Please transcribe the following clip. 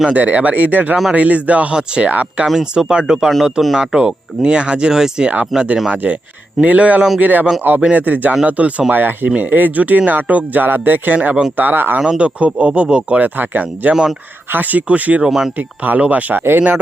আপনাদের এবার ঈদের ড্রামা রিলিজ দেওয়া হচ্ছে। Upcoming super duper নতুন নাটক নিয়ে হাজির হয়েছি আপনাদের মাঝে। নিলয় আলমগীর এবং অভিনেত্রী জান্নাতুল সুমাইয়া হিমি, এই জুটি নাটক যারা দেখেন এবং তারা আনন্দ খুব উপভোগ করে থাকেন, যেমন হাসি খুশি রোমান্টিক ভালোবাসা। এই নাটক।